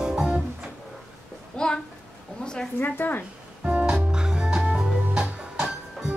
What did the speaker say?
Hold on. Almost there. He's not done.